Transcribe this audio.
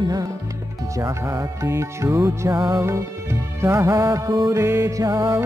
না, যাহা কিছু চাও তাহা করে যাও।